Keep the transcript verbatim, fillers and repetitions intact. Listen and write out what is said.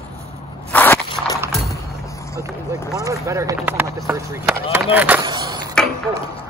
Okay, like one of us better hit this on like the first three tries. I know.